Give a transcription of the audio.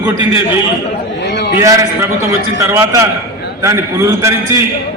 కొట్టిందే వీళ్ళు. బీఆర్ఎస్ ప్రభుత్వం వచ్చిన తర్వాత దాన్ని పునరుద్ధరించి.